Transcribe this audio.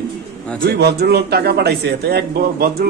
দুই ভদ্রলোক টাকা পাঠাইছে, তো এক ভদ্রলোক।